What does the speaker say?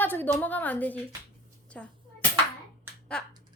저기 넘어가면 안 되지. 자. 아.